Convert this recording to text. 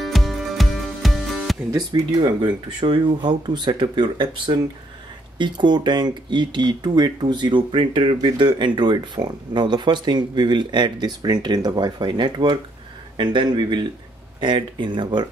In this video I'm going to show you how to set up your Epson EcoTank ET-2820 printer with the Android phone. Now the first thing, we will add this printer in the Wi-Fi network, and then we will add in our